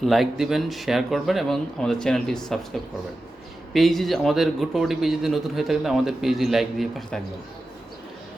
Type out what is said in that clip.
Like দিবেন, share করবেন এবং আমাদের চ্যানেলটি সাবস্ক্রাইব করবেন। পেজে আমাদের গুড প্রপার্টি পেজে যদি নতুন হয়ে থাকেন, আমাদের পেজে লাইক দিয়ে পাশে থাকবেন।